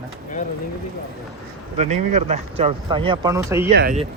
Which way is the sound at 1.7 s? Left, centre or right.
Right.